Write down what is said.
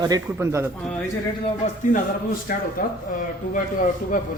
Rate कुठपर्यंत जातात? याचे रेट जवळपास 3000पासून स्टार्ट होतात, 2x2, 2x4.